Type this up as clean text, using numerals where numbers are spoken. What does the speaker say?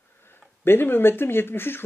Benim ümmetim 73.